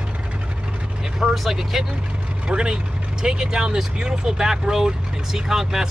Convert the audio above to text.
It purrs like a kitten. We're gonna take it down this beautiful back road in Seekonk,